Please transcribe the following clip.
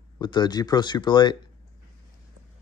With the G Pro Superlight.